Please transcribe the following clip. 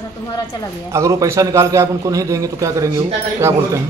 तुम्हारा चला गया। अगर वो पैसा निकाल के आप उनको नहीं देंगे तो क्या करेंगे वो, क्या बोलते हैं?